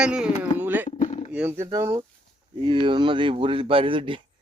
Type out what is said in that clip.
నువ్వులే ఏం తింటావు నువ్వు? ఈ ఉన్నది బురి బరిదుడ్డి.